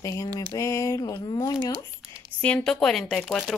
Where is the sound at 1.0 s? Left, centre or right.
Left.